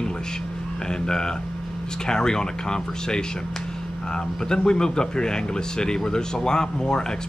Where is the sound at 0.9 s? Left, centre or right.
Centre.